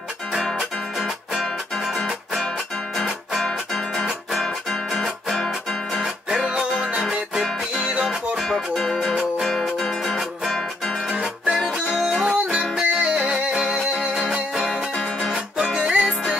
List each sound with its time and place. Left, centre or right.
0.9 s music: centre
3.0 s music: centre
5.9 s music: centre
8.4 s music: centre
11.1 s music: centre
15.3 s music: centre